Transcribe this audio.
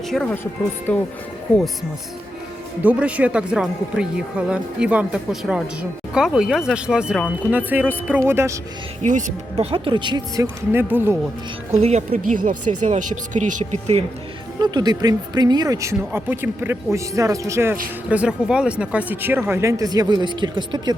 Черга, що просто космос. Добре, що я так зранку приїхала, і вам також раджу. Каву я зайшла зранку на цей розпродаж, і ось багато речей цих не було. Коли я прибігла, все взяла, щоб скоріше піти, ну, туди в примірочну, а потім ось зараз вже розрахувалась на касі черга, гляньте, з'явилось кілька, 150.